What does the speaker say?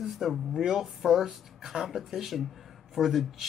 This is the real first competition for the